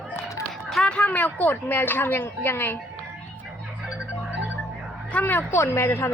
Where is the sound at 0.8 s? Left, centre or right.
Centre.